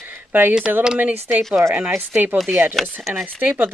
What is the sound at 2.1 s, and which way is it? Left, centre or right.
Speech, right.